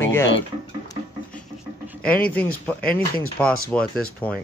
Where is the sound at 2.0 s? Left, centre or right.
Centre.